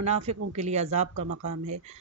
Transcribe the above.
मुनाफिकों के लिए अज़ाब का मकाम है।